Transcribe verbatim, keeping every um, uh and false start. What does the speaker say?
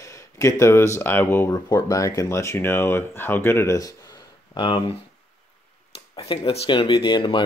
Get those, I will report back and let you know how good it is. Um, I think that's gonna be the end of my